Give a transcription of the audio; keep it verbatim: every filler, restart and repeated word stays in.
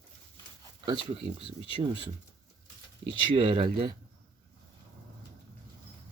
Aç bakayım kızım, içiyor musun? İçiyor herhalde.